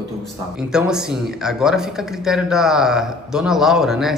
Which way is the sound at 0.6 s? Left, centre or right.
Centre.